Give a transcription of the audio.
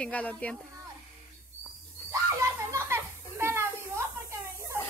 Chinga los dientes. Ay, no me la miró porque me hizo.